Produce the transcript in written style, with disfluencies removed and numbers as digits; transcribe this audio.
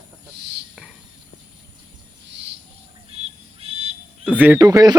যেটুক হয়েছে।